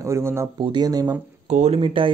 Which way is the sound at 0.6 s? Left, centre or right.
Right.